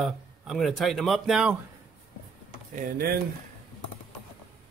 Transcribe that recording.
I'm going to tighten them up now, and then